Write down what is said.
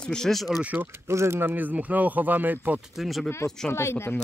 Słyszysz, Olusiu? To, że nam nie zdmuchnęło, chowamy pod tym, żeby posprzątać potem.